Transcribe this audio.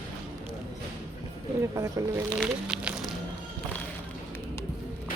ఇది 11,000 అండి.